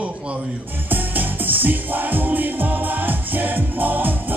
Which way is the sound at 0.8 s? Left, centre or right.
Right.